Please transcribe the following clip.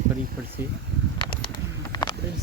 કરવી પડશે. આપણે.